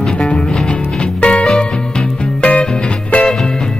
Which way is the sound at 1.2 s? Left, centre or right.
Left.